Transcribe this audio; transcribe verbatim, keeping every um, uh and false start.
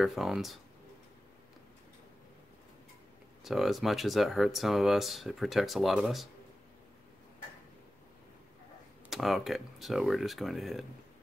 Phones. So as much as that hurts some of us, it protects a lot of us. Okay, so we're just going to hit.